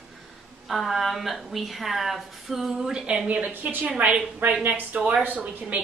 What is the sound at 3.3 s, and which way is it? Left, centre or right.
A woman's voice, right.